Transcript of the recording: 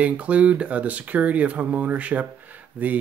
They include the security of homeownership, the